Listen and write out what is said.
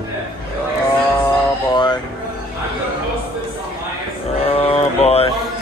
Oh boy. Oh boy.